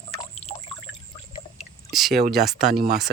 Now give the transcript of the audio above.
शेव जास्त आणि मासं.